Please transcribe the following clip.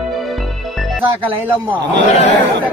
Sakala Ailamma.